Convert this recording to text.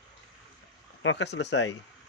Maka selesai.